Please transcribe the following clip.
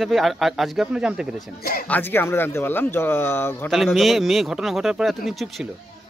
আজকে আপনি জানতে পেরেছেন? আজকে আমরা জানতে পারলাম। তাহলে মেয়ে ঘটনা ঘটার পর এতদিন চুপ ছিল?